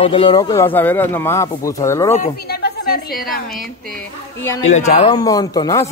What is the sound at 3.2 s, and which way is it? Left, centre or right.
Speech, left.